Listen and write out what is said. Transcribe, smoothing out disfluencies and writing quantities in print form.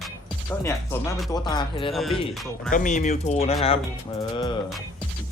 ก็เนี่ยส่วนมากเป็นตัวตาเทเลทับบี้ ตกนะ ก็มีมิวทูนะครับ เออ